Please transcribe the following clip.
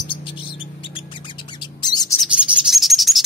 (no speech)